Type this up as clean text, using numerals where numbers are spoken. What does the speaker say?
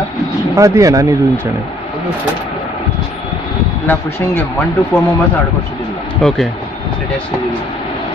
తీయండి, అన్నీ చూపించండి. ఇలా fishing game 1 to 4 members ఆడుకోవచ్చు దీనిలో. ఓకే. లేటెస్ట్ ఇది.